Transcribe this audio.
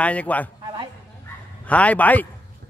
Hai nha các bạn. 27.